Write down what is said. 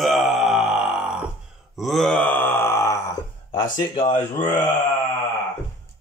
That's it, guys.